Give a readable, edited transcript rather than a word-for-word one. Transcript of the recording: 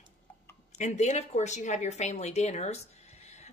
And then, of course, you have your family dinners.